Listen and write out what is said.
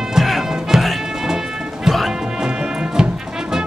Down, ready, run!